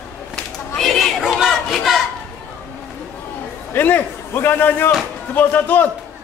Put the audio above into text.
Ini rumah kita. Ini bukan hanya sebuah satuan.